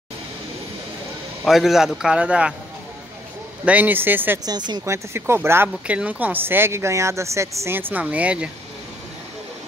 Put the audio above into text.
Olha, gurizada, o cara da NC 750 ficou brabo porque ele não consegue ganhar das 700 na média.